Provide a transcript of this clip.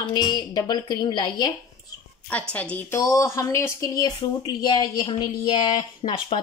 हमने double cream लाई है। अच्छा जी, तो हमने उसके लिए फ्रूट लिया है, ये हमने लिया है नाशपाती।